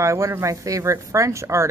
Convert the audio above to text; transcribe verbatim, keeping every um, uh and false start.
By one of my favorite French artists.